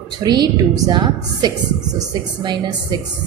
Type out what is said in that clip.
3 2 are 6. So 6 minus 6.